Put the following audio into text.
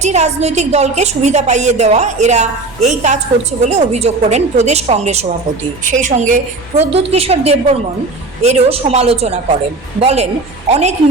রাজনৈতিক দলকে সুবিধা পাইয়ে দেওয়া এরা এই কাজ করছে বলে অভিযোগ করেন প্রদেশ কংগ্রেস সভাপতি। সেই সঙ্গে প্রদ্যুৎ কিশোর দেববর্মন এরও সমালোচনা করেন, বলেন, অনেক।